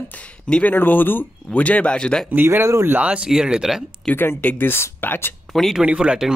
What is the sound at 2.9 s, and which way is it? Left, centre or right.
Speech, centre.